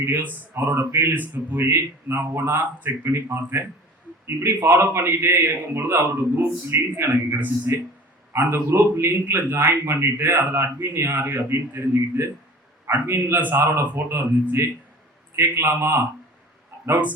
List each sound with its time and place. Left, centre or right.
0.0 s a man's voice: right
1.1 s a man's voice: right
8.3 s a man's voice: right
15.4 s a man's voice: right